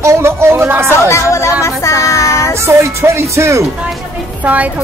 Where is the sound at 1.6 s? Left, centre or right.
Left.